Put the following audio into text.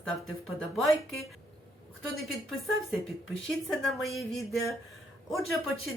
Ставте вподобайки. Хто не підписався, підпишіться на моє відео. Отже, починаємо.